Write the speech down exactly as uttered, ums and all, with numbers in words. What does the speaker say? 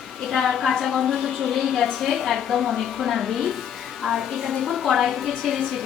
এটা কাঁচা গন্ধ তো চলেই গেছে একদম অনেকক্ষণ আগেই। আর এটা দেখুন কড়াই থেকে ছেড়ে ছেড়ে।